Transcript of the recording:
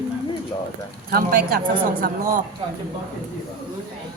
หล่อจัง ทำไปกลับสักสองสามรอบ